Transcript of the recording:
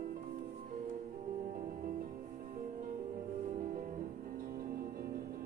(no speech)